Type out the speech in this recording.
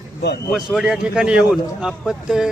म्हसवड या ठिकाणी येऊन आपत्ती.